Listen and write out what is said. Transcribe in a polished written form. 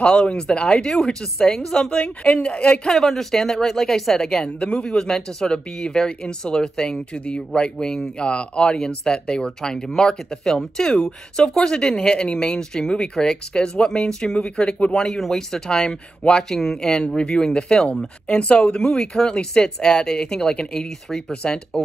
Followings than I do, which is saying something. And I kind of understand that, right? Like I said, again, the movie was meant to sort of be a very insular thing to the right-wing audience that they were trying to market the film to. So of course it didn't hit any mainstream movie critics, because what mainstream movie critic would want to even waste their time watching and reviewing the film? And so the movie currently sits at, I think, like an 83%